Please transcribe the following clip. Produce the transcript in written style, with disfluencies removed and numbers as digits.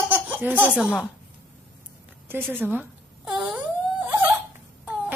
这个是什么？这是什么？